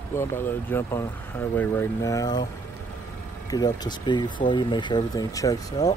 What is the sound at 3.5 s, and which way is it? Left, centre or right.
Speech, centre.